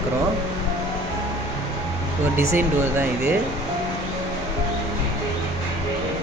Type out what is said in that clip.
ஒரு design door தான் இது.